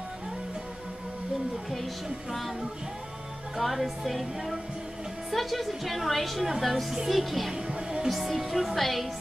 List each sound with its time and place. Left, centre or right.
3.5 s a woman's voice: centre
7.5 s music: centre
8.1 s a woman's voice: centre